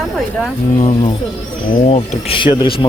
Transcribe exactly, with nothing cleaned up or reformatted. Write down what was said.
Ну, ну. О, так щедрий шматок.